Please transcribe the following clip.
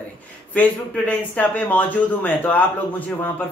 Facebook, Twitter, Insta पे मौजूद हूं मैं, तो आप लोग मुझे वहां पर।